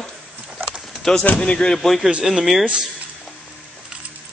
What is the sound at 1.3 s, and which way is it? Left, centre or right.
Speech, centre.